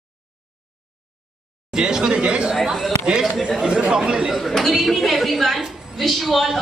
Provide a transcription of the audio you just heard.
Jayesh को दे, जयेश, जयेश, इसको song ले ले। Good evening, everyone. Wish you all.